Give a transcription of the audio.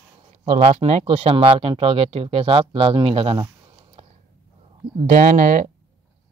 और लास्ट में question mark interrogative के साथ लाजमी लगाना। Then है।